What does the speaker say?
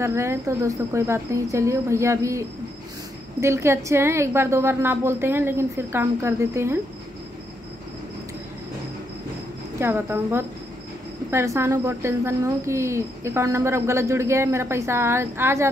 कर रहे हैं। तो दोस्तों कोई बात नहीं, चलिए भैया भी दिल के अच्छे हैं, एक बार दो बार ना बोलते हैं लेकिन फिर काम कर देते हैं। क्या बताऊँ, बहुत परेशान हूँ, बहुत टेंशन में हूँ कि अकाउंट नंबर अब गलत जुड़ गया है, मेरा पैसा आ।